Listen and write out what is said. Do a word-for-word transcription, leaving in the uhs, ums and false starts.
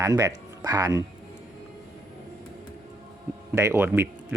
านแบตผ่าน ไดโอด bridge.